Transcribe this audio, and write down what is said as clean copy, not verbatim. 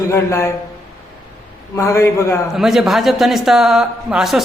घडलाय, महागाई बघा. म्हणजे भाजपचा नुसता आश्वासन.